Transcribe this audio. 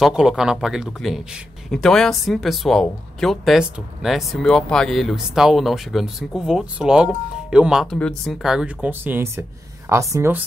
Só colocar no aparelho do cliente. Então é assim, pessoal, que eu testo, né, se o meu aparelho está ou não chegando 5 volts. Logo, eu mato o meu desencargo de consciência. Assim eu